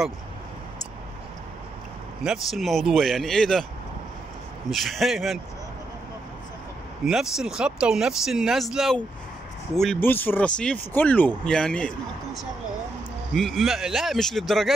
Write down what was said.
نفس الموضوع، يعني إيه ده؟ مش فاهم أنا. نفس الخبطه ونفس النزله والبوز في الرصيف كله يعني. لا مش للدرجة.